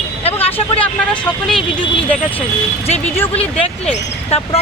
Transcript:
এবং আশা করি আপনারা সকলেই এই ভিডিওগুলি দেখেছেন। যে ভিডিওগুলি দেখলে তা।